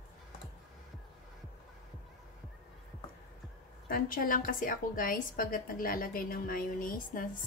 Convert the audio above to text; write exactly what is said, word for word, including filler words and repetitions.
Tansya lang kasi ako guys pag naglalagay ng mayonnaise.